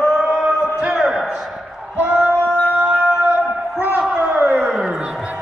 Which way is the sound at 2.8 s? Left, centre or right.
Centre.